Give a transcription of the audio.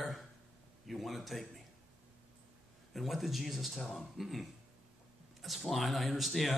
You want to take me. And what did Jesus tell him? Mm-mm. That's fine, I understand.